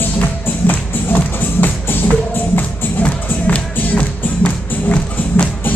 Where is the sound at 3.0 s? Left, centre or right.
Left.